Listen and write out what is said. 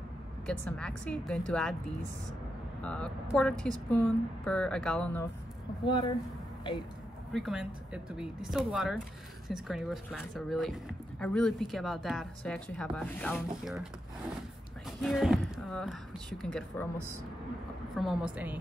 Get some Maxi. I'm going to add these quarter teaspoon per a gallon of water. I recommend it to be distilled water since carnivorous plants are really picky about that. So I actually have a gallon here, right here, which you can get from almost any